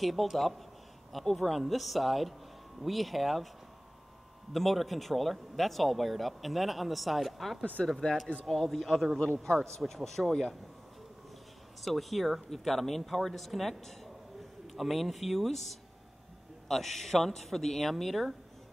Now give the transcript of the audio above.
Cabled up. Over on this side, we have the motor controller. That's all wired up. And then on the side opposite of that is all the other little parts, which we'll show you. So here we've got a main power disconnect, a main fuse, a shunt for the ammeter.